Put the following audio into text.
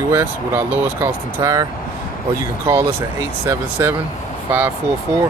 U.S. with our lowest cost in tire, or you can call us at 877-544.